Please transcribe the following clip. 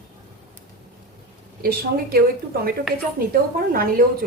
এর সঙ্গে কেউ একটু টমেটো কেচাপ নিতেও পারো, না নিলেও।